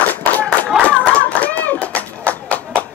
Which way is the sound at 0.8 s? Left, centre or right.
Left.